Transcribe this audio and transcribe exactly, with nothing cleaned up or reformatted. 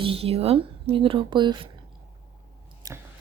З'їла, він робив.